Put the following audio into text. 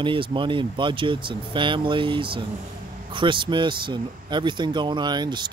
Money is money, and budgets and families and Christmas and everything going on. I understand.